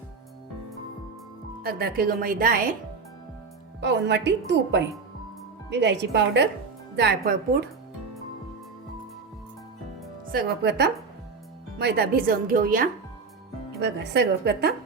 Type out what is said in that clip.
अर्धा किलो मैदा आहे, पाऊण वाटी तूप आहे, विलायची पावडर, जायफळ पूड. सर्वप्रथम मैदा भिजवून घेऊया. हे बघा, सर्वप्रथम.